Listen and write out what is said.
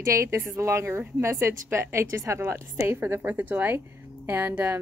Day. This is a longer message, but I just had a lot to say for the 4th of July. And